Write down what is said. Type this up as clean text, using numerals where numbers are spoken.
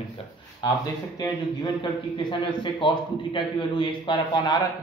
आप देख सकते हैं जो गिवन कर्व की इक्वेशन है उससे cos 2 theta की value a square upon r.